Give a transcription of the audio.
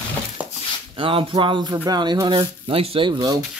Oh, problem for Bounty Hunter. Nice save, though.